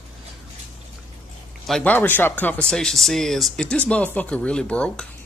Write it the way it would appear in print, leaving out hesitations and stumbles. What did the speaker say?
Like Barbershop Conversation says, is this motherfucker really broke?